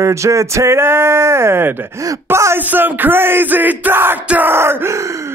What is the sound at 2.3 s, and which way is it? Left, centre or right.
Speech, right.